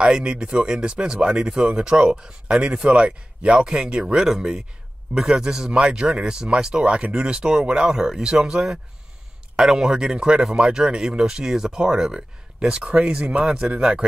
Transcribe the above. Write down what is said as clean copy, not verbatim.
I need to feel indispensable. I need to feel in control. I need to feel like y'all can't get rid of me because this is my journey. This is my story. I can do this story without her. You see what I'm saying? I don't want her getting credit for my journey, even though she is a part of it. That's crazy mindset. It's not crazy.